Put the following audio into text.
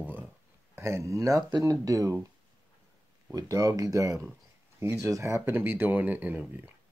Had nothing to do with Doggie Diamonds. He just happened to be doing an interview.